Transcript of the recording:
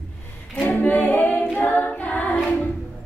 And make the kind.